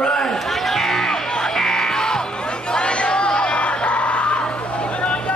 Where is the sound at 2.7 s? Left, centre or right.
Left.